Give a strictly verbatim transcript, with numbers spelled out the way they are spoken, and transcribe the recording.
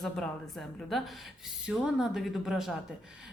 Забрали землю. Да? Все треба відображати.